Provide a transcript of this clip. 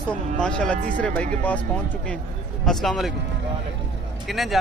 तो माशाल्लाह तीसरे भाई के पास पहुंच चुके हैं। अस्सलाम वालेकुम। किन्ने?